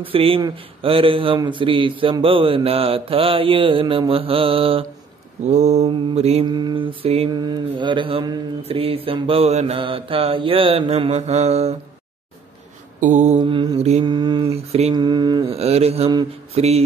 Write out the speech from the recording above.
શ્રીમ અરહમ શ્રી સંભવનાથાય નમઃ. ઓમ હ્રીં શ્રીમ અરહમ શ્રી સંભવનાથાય નમઃ. ઓમ હ્રીં શ્રીમ અરહમ શ્રી.